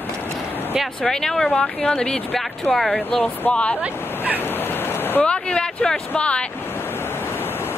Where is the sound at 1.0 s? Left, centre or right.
Centre.